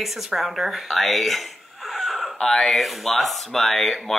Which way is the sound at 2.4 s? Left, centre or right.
Centre.